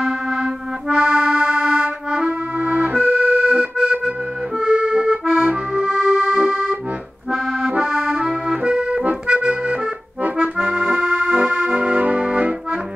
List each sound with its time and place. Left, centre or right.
0.0 s music: centre
4.6 s accordion: right
5.2 s accordion: right
7.6 s accordion: right
10.2 s accordion: right